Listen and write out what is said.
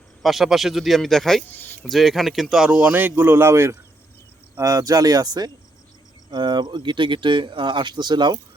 পাশাপাশি যদি আমি দেখাই যে এখানে কিন্তু আরও অনেকগুলো লাউয়ের জালি আছে, গিটে গিটে আসতেছে লাউ।